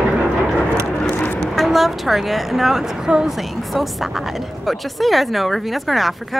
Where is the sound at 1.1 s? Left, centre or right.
Left.